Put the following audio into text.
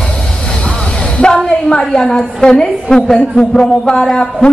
Doamnei Mariana Stănescu pentru promovarea